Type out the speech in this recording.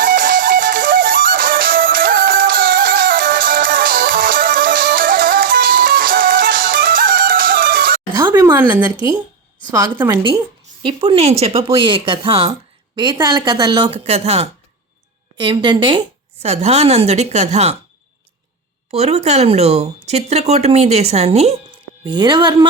కథాభిమానులందరికీ స్వాగతం అండి. ఇప్పుడు నేను చెప్పబోయే కథ బేతాళ కథల్లో ఒక కథ ఏమిటంటే సదానందుడి కథ. పూర్వకాలంలో చిత్రకూటమి దేశాన్ని వీరవర్మ